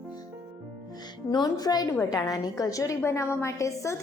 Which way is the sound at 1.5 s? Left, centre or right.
Left.